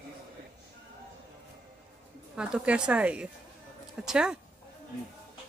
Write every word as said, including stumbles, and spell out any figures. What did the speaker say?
हाँ तो कैसा है ये? अच्छा है।